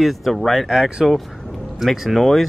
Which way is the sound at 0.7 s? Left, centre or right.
Centre.